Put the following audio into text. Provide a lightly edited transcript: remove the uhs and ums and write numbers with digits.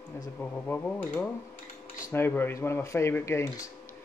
There's a Bubble Bobble as well. Snowbro is one of my favourite games.